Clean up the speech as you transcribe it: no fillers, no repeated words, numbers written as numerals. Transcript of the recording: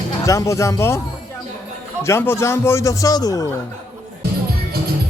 Jumbo, jumbo? Jumbo, jumbo i do przodu!